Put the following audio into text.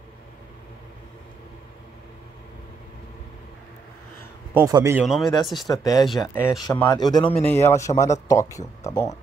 Bom, família, o nome dessa estratégia é chamada, eu denominei ela chamada Tóquio, tá bom?